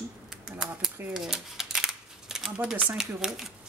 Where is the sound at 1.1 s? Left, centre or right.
Centre.